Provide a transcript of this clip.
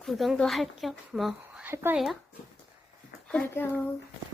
구경도 할 겸 뭐 할 거예요? 할게요.